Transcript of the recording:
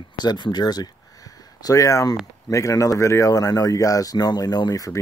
Zed from Jersey. So yeah, I'm making another video, and I know you guys normally know me for being